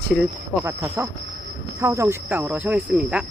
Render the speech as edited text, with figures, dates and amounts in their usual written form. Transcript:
질 것 같아서 사오정 식당으로 정했습니다.